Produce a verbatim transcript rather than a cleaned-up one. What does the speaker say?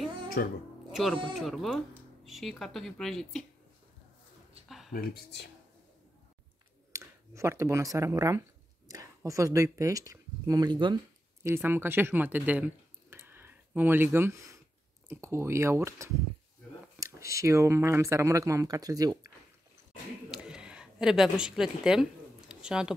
Ciorbă. Ciorbă, ciorbă și cartofii prăjiți. Nelipsiți. Foarte bună saramura. Au fost doi pești, mămăligă. Eli s-a mâncat și jumate de mămăligă cu iaurt. Și eu mai am saramură că m-am mâncat târziu. Rebe a vrut și clătite și am luat o